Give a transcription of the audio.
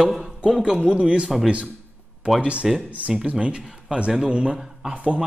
Então, como que eu mudo isso, Fabrício? Pode ser simplesmente fazendo uma